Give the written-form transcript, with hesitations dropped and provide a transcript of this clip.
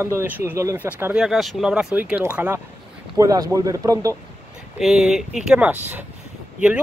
De sus dolencias cardíacas. Un abrazo, Iker, ojalá puedas volver pronto. ¿Y qué más? Y el